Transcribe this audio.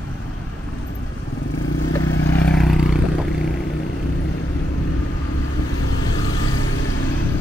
(no speech)